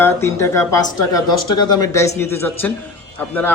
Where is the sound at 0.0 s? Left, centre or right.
Centre.